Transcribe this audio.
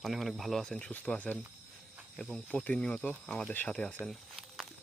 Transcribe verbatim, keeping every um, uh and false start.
অনেক অনেক ভালো আছেন, সুস্থ আছেন এবং প্রতিনিয়ত আমাদের সাথে আছেন।